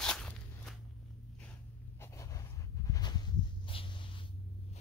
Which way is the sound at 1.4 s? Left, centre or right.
Centre.